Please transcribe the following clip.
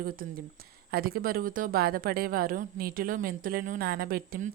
పెరుగుతుంది. అధిక బరువుతో బాధపడేవారు నీటిలో మెంతులను నానబెట్టి.